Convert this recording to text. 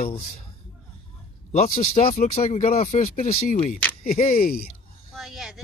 Lots of stuff. Looks like we got our first bit of seaweed. Hey. Well, yeah.